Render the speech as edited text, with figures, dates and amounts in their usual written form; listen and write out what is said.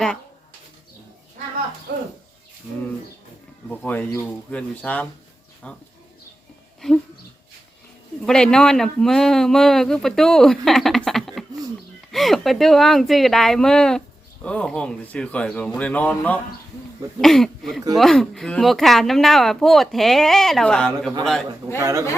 ได้ บ่ค่อยอยู่เพื่อนอยู่ชานเนาะ บ่ได้นอนน่ะเมื่อคือประตู ประตูห้องชื่อได้เมื่อ โอ้ห้องชื่อข่อยก็บ่ได้นอนเนาะ เบิดคืน บ่ขาดน้ำเน่าอ่ะโพดแท้เราอ่ะ แล้วก็บ่ได้ บ่ขายแล้วก็